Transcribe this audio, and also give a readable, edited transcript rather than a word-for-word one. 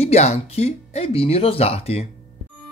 Bianchi e i vini rosati.